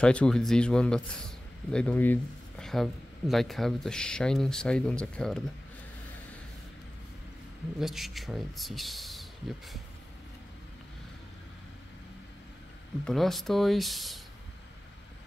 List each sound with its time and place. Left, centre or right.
0.0 s speech: centre
7.8 s speech: centre
13.0 s speech: centre